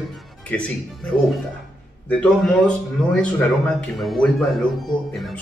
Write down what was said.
Que sí, me gusta. De todos modos, no es un aroma que me vuelva loco en absoluto.